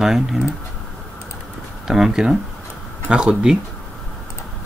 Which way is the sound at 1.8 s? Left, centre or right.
Centre.